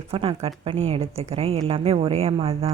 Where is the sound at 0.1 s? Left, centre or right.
Right.